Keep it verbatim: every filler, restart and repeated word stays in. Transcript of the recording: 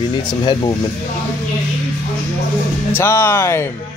You need some head movement. Time.